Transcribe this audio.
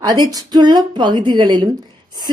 அதைச் சுற்றியுள்ள பகுதிகளிலும்.